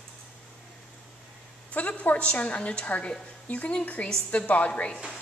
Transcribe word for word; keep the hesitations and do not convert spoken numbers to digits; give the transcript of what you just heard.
For the port shown under target, you can increase the baud rate.